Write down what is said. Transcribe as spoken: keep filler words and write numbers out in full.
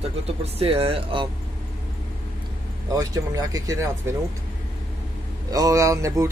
Takhle to prostě je a jo, ještě mám nějakých jedenáct minut. Jo, já nebudu.